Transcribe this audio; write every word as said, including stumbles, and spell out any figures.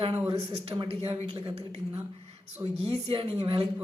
ஒரு சிஸ்டமேட்டிக்காக வீட்டில் கற்றுக்கிட்டிங்கன்னா ஸோ ஈஸியாக நீங்கள் வேலைக்கு.